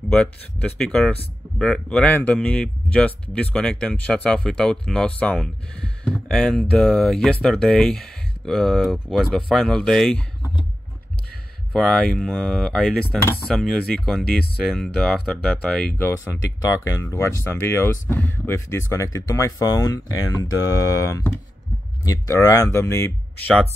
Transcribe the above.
But the speakers randomly just disconnect and shuts off without no sound. And yesterday was the final day for I listened some music on this, and after that I go on TikTok and watch some videos with this connected to my phone, and it randomly shuts.